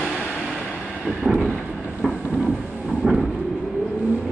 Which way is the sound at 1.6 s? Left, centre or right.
Right.